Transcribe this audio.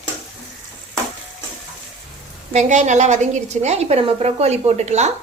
வெங்காயம் நல்லா வதங்கிடுச்சுங்க. இப்போ நம்ம ப்ரோக்கோலி போட்டுக்கலாம்.